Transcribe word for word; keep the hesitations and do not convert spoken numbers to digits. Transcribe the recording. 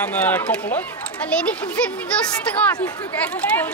Aan uh, koppelen. Alleen ik vind het heel strak.